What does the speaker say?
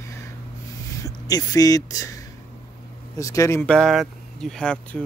If it is getting bad, you have to